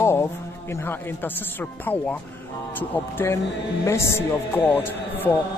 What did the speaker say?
Love in her intercessory power to obtain mercy of God for